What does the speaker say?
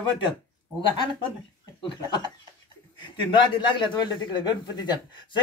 म्हणतात. उगा हाण. ती नादी लागल्यात म्हणले तिकडे गणपतीच्यात.